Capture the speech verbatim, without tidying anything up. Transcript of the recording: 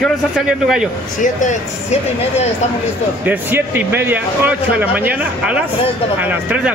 ¿Qué hora está saliendo, gallo? Siete, siete y media estamos listos. De siete y media, ocho de la mañana a las, a las tres de la